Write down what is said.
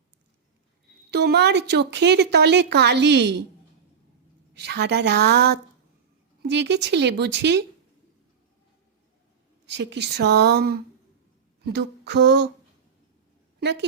তোমার চোখের তলে কালি, সারা রাত জেগেছিলে বুঝি? সে কি শ্রম, দুঃখ নাকি?